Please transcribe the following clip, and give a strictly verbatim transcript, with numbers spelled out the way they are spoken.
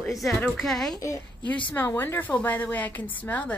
Is that okay? Yeah. You smell wonderful, by the way. I can smell them.